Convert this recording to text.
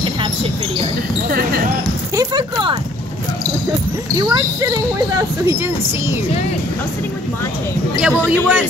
Have shit video. He forgot. You weren't sitting with us, so he didn't see you. Dude, I was sitting with my team. Yeah, well, you weren't.